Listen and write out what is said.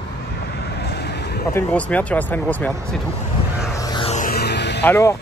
Quand t'es une grosse merde, tu resteras une grosse merde, c'est tout. Alors